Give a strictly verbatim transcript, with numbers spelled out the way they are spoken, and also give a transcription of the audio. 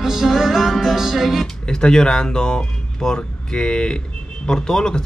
Está llorando porque por todo lo que está